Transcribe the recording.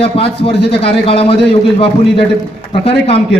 या 5 वर्षाच्या कार्यकाळामध्ये योगेश बापूंनी ज्या प्रकारे काम केलं.